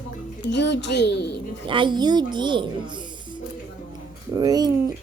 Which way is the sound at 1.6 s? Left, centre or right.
Centre.